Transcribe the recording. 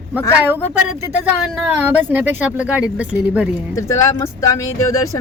मग काय उगं परत तिथं जाऊन बसण्यापेक्षा आपलं गाडीत बसलेली बरी आहे. तर चला, मस्त आम्ही देवदर्शन.